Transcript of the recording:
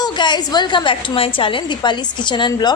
Guys, welcome back to my channel Dipali's kitchen and blog.